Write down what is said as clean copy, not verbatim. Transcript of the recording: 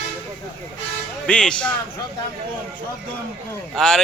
20। আর।